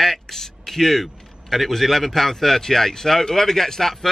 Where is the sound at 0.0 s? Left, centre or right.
Centre.